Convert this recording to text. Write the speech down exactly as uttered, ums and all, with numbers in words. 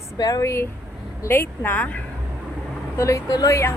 It's very late na. Tuloy-tuloy ang